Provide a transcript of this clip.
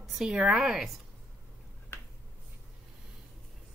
See your eyes.